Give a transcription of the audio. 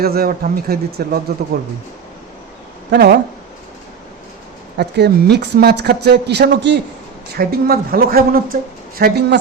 গেছে, আবার ঠাম্মি খাই দিচ্ছে, লজ্জা তো করবি, তাই না? আজকে মিক্স মাছ খাচ্ছে কিষাণু। কি শাইটিং মাছ ভালো খায় মনে হচ্ছে, শাইটিং মাছ।